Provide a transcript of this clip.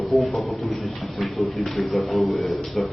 Помпа потужністю 700 літрів за